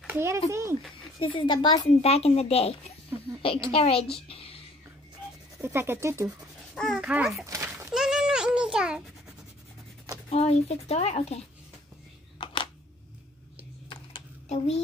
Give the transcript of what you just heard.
You gotta see. This is the bus back in the day. Carriage. It's like a tutu. Car. No, in the door. Oh, you fixed door? Okay. The